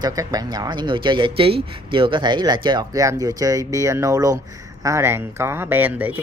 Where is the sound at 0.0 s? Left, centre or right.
Centre.